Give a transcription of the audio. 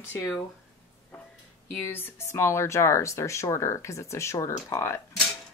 To use smaller jars. They're shorter because it's a shorter pot.